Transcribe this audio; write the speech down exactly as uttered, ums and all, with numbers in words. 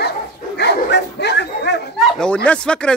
لو الناس فاكره.